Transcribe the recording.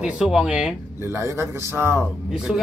Isuk wonge. Lha ya kan kesel. Isuk.